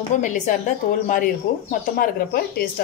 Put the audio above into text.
ரொம்ப மெல்லிசாக இருந்தால் தோல் மாதிரி இருக்கும், மொத்தமாக இருக்கிறப்ப டேஸ்ட்டாக.